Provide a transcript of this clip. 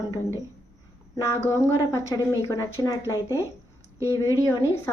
ఉంటుంది. నా గోంగూర పచ్చడి మీకు నచ్చినట్లయితే ఈ వీడియోని.